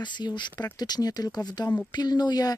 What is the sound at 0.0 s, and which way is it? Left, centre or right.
Speech, left.